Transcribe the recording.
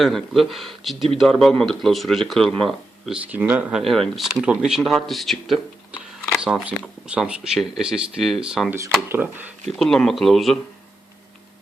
Dayanıklı. Ciddi bir darbe almadıkları sürece kırılma riskinden herhangi bir sıkıntı olmuyor. İçinde hard disk çıktı. Samsung şey SSD SanDisk Ultra. Bir kullanma kılavuzu.